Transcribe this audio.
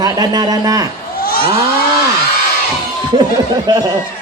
ด้านหน้าด้านหน้า